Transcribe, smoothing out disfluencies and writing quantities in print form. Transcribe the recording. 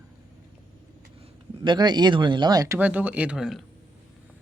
ব্যাখ্যাটা এ ধরে নিলাম, হ্যাঁ, একটি বারের দৈর্ঘ্য এ ধরে নিলাম।